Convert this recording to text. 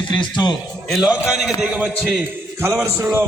క్రీస్తు ఈ లోకానికి దిగివచ్చి కల్వరిలో.